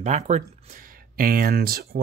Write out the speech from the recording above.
Backward. And